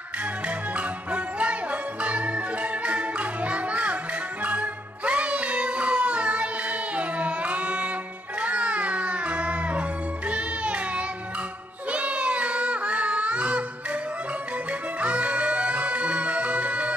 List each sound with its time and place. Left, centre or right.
0.7 s music: right
11.9 s child singing: right
14.7 s music: right